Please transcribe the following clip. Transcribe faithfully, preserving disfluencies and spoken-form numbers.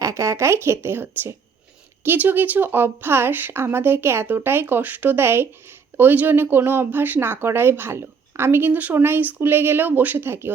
একা একাই খেতে হচ্ছে। কিছু কিছু অভ্যাস আমাদেরকে এতটাই কষ্ট দেয়, ওই জন্যে কোনো অভ্যাস না করাই ভালো। আমি কিন্তু সোনাই স্কুলে গেলেও বসে থাকি।